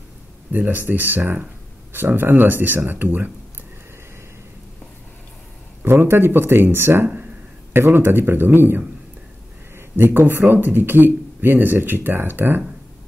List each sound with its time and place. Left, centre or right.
0.5 s speech: right
5.8 s speech: right